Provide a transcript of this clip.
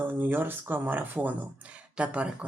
Нью-Йоркського марафону та переконав.